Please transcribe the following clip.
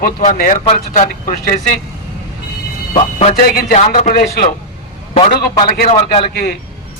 ప్రభుత్వాన్ని ఏర్పరచడానికి కృషి చేసి ప్రత్యేకించి ఆంధ్రప్రదేశ్లో బడుగు బలహీన వర్గాలకి.